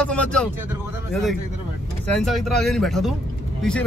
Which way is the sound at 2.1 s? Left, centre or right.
Centre.